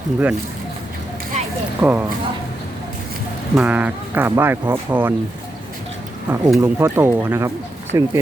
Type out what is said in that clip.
เพื่อนๆก็ มากราบไหว้ขอพร องค์หลวงพ่อโตนะครับ ซึ่งเป็น